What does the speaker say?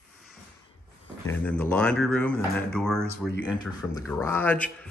And then the laundry room, and then that door is where you enter from the garage.